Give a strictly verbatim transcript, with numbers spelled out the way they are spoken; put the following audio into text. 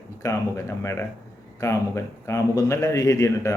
ഈ കാമുകൻ, അമ്മയുടെ കാമുകൻ, കാമുകൻ എന്നല്ല എഴുതിയാണ് കേട്ടോ.